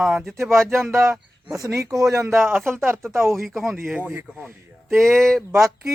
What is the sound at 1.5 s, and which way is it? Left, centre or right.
Speech, right.